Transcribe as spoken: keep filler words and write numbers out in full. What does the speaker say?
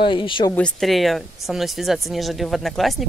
Еще быстрее со мной связаться, нежели в Одноклассниках.